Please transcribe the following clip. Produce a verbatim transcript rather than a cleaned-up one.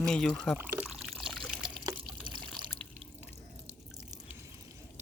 มีอยู่ครับ